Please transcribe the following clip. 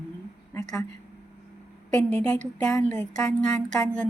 นะคะ เป็นได้ทุกด้านเลย การงานการเงิน